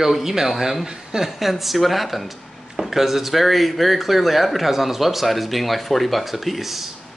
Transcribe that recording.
Go email him and see what happened. Because it's very, very clearly advertised on his website as being like 40 bucks a piece.